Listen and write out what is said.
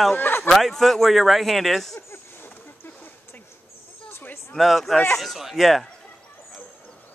Right foot where your right hand is. Twist. No, that's, yeah.